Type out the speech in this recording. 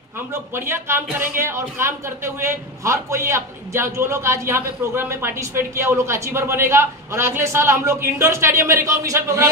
हम लोग बढ़िया काम करेंगे और काम करते हुए हर कोई जो लोग आज यहाँ पे प्रोग्राम में पार्टिसिपेट किया वो लोग अचीवर बनेगा और अगले साल हम लोग इंडोर स्टेडियम में रिकॉग्निशन प्रोग्राम।